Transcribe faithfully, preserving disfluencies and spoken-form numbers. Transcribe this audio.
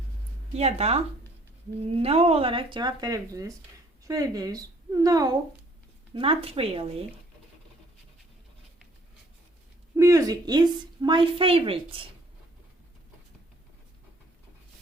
Ya da no olarak cevap verebiliriz. Şöyle diyebiliriz. No, not really. Music is my favorite.